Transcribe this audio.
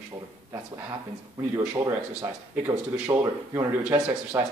Shoulder. That's what happens when you do a shoulder exercise. It goes to the shoulder. If you want to do a chest exercise,